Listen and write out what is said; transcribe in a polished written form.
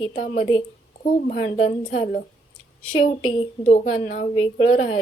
गीतामध्ये खूप भांडण झालं. शेवटी दोघांना वेगळं राहायला.